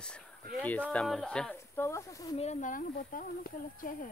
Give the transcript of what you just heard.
Aquí estamos ya. Todos esos, miren, naranjas botados, ¿no? Que los cheje.